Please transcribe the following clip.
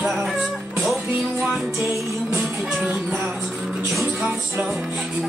Hoping one day you'll make a dream last, but dreams come slow.